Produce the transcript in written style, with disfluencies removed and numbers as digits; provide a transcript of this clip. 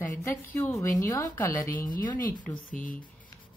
The cube. When you are coloring, you need to see.